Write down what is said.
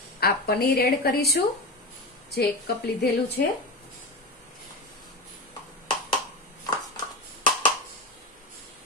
આ પનીર એડ કરીશું, જે 1 કપ લીધેલું છે.